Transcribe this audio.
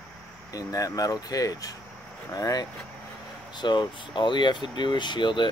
in that metal cage. Alright, so all you have to do is shield it.